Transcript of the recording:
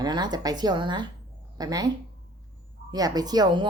แล้วนะจะไปเที่ยวแล้วนะ ไปไหม อยากไปเที่ยวง่วง